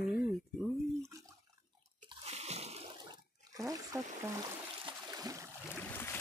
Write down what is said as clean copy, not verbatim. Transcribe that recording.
Красота.